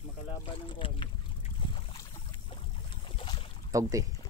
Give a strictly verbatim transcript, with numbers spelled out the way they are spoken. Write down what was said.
Makalaban ng kuan. Togti.